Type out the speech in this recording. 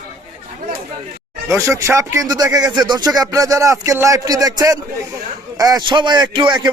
দর্শক, সাপ কিন্তু দেখা গেছে। দর্শক, আপনারা যারা আজকের লাইভটি দেখছেন সবাই একটু একেবারে।